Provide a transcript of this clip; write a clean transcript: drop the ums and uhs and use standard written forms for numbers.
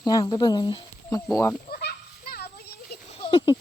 ย่างไปเบิ่งอันหมากบวบ